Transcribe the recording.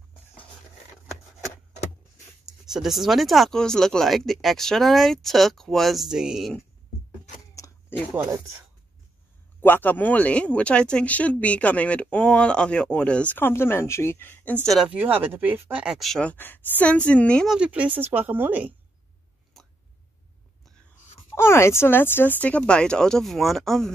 So this is what the tacos look like. The extra that I took was the, what do you call it? Guacamole, which I think should be coming with all of your orders, complimentary, instead of you having to pay for extra, since the name of the place is Guacamole. Alright, so let's just take a bite out of one of